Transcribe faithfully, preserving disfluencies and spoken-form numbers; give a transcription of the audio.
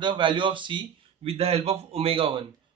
The value of C with the help of omega one.